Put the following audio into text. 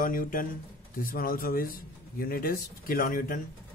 Newton. This one also is unit is kilonewton.